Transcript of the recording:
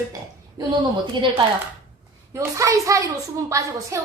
때 요 놓으면 어떻게 될까요? 요 사이사이로 수분 빠지고 새우.